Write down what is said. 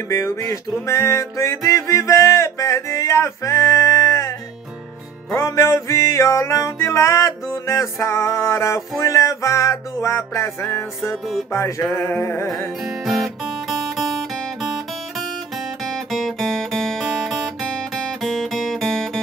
Meu instrumento e de viver perdi a fé. Com meu violão de lado, nessa hora fui levado à presença do pajé.